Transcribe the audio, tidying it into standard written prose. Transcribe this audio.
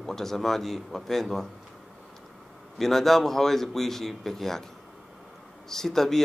Watazamaji wapendwa, binadamu hawezi kuishi peke yake, si tabia.